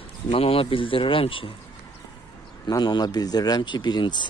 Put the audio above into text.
Mən ona bildirirəm ki, birincisi.